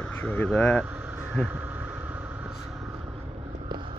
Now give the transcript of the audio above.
Show you that.